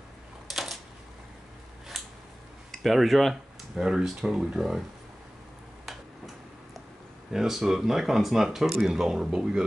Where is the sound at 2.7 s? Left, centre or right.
Centre.